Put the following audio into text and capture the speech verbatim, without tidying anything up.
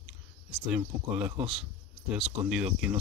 Estoy un poco lejos, estoy escondido aquí en los